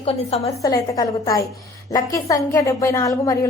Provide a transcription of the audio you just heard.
కొన్ని సమస్యలు అయితే కలుగుతాయి. లక్కీ సంఖ్య 74 మరియు.